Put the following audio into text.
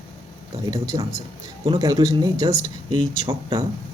তাহলে এটা হচ্ছে আনসার। কোনো ক্যালকুলেশন নেই, জাস্ট এই ছকটা।